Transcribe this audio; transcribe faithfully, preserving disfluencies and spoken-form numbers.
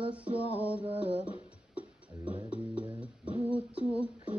Socda ladiya YouTube.